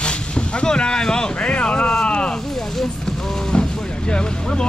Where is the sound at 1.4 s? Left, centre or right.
Left.